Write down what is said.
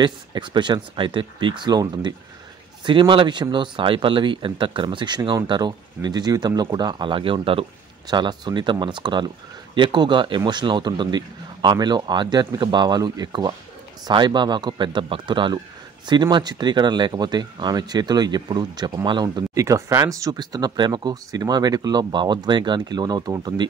Face expressions అయితే పీక్స్లో ఉంటుంది. సినిమాల విషయంలో సాయి పల్లవి ఎంత క్రమశిక్షణగా ఉంటారో నిజ జీవితంలో కూడా అలాగే ఉంటారు. చాలా సున్నిత మనస్కురాలు, ఎక్కువగా ఎమోషనల్ అవుతుంటుంది. ఆమెలో ఆధ్యాత్మిక భావాలు ఎక్కువ. సాయిబాబాకు పెద్ద భక్తురాలు. సినిమా చిత్రీకరణ లేకపోతే ఆమె చేతిలో ఎప్పుడూ జపమాల ఉంటుంది. ఇక ఫ్యాన్స్ చూపిస్తున్న ప్రేమకు సినిమా వేడుకల్లో భావోద్వేగానికి లోనవుతూ ఉంటుంది.